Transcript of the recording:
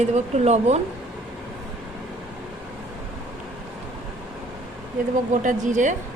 দিয়ে দেবো একটু লবণ, দিয়ে দেবো গোটা জিরে।